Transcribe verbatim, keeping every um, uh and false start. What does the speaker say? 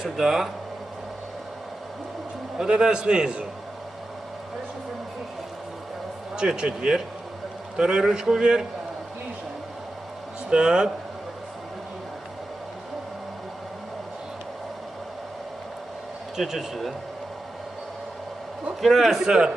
Сюда. Вот это снизу. Чуть-чуть вверх. Вторую ручку вверх. Стоп. Чуть-чуть сюда. Красота.